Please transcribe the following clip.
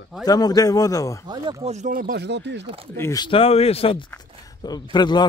Tamo gde je vodova. Ajde, ako hoćeš dole baš da otiđeš da. I šta vi sad predlažete?